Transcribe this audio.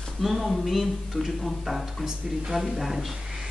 Num momento de contato com a espiritualidade.